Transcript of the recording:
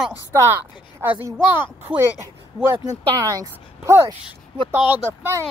Stop, as he won't quit with the things. Push with all the fans.